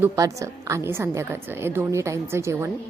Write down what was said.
दुपारचं आणि संध्याकाळचं हे दोन्ही टाईमचं जेवण.